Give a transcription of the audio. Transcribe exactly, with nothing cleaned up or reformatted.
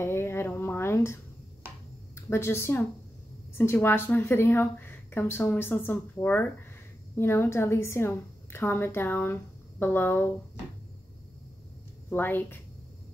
I don't mind. But just, you know, since you watched my video, come show me some support, you know, to at least, you know, comment down below, like.